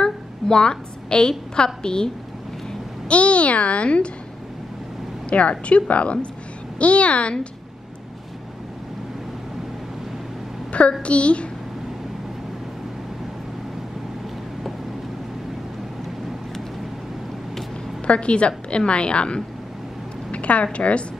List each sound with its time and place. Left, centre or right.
0.0 s a sound: centre
1.6 s a woman's voice: left
3.1 s a child's voice: left
5.3 s a child's voice: left
10.7 s a woman's voice: left
18.0 s a woman's voice: left
20.2 s a sound: left
20.7 s a child's voice: left